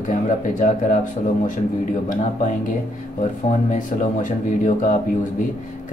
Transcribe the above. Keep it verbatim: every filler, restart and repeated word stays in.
Camera पे जाकर आप slow motion video बना पाएंगे और फ़ोन में slow motion video का आप यूज़ भी।